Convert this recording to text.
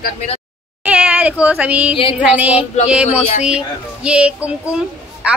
ये देखो सभी बहनें, ये मौसी, ये कुमकुम।